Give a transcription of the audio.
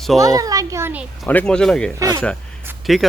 So মজা লাগে অনেক। অনেক মজা লাগে। আচ্ছা, ঠিক।